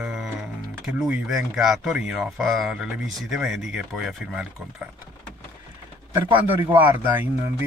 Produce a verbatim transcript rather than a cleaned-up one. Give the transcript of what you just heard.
che lui venga a Torino a fare le visite mediche e poi a firmare il contratto. Per quanto riguarda invece